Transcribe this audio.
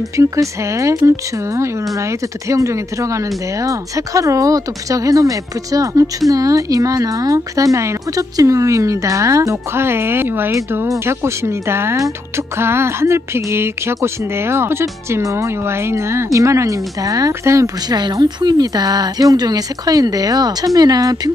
핑크색 홍추 이런 아이들도 대형종에 들어가는데요. 색화로 또 부착해놓으면 예쁘죠? 홍추는 2만원. 그 다음에 아이는 호접지무입니다. 녹화에 이 아이도 귀화꽃입니다. 독특한 하늘픽이 귀화꽃인데요. 호접지무 이 아이는 2만원입니다. 그 다음에 보실 아이는 홍풍입니다. 대형종의 색화인데요. 처음에는